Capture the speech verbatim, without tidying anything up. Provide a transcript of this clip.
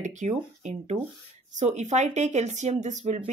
Cube into, so if I take L C M, this will be